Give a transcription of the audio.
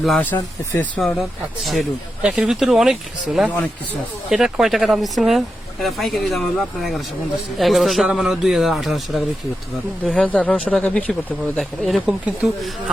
Blusher, face powder, shadow, একের ভিতরে অনেক কিছু না? অনেক কিছু আছে। এটা কয় টাকা দাম দিচ্ছেন ভাইয়া? এটা পাইকারি দাম হলো আপনার 1150 টাকা। 1100। যারা মানে 2000-1800 টাকা বিক্রি করতে পারবে। 2800 টাকা বিক্রি করতে পারবে। দেখেন এরকম কিন্তু।